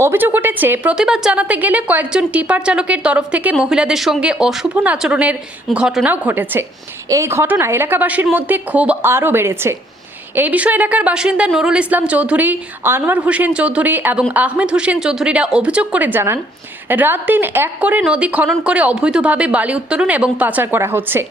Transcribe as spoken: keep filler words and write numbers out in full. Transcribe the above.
অভিযোগ উঠেছে, প্রতিবাদ জানাতে গেলে কয়েকজন টিপার চালকের তরফ থেকে মহিলাদের সঙ্গে অশোভন আচরণের ঘটনাও ঘটেছে। এই ঘটনা এলাকাবাসীর মধ্যে ক্ষোভ আরও বেড়েছে। এই বিষয়ে এলাকার বাসিন্দা নুরুল ইসলাম চৌধুরী, আনোয়ার হোসেন চৌধুরী এবং আহমেদ হোসেন চৌধুরীরা অভিযোগ করে জানান, রাত দিন এক করে নদী খনন করে অবৈধভাবে বালি উত্তোলন এবং পাচার করা হচ্ছে।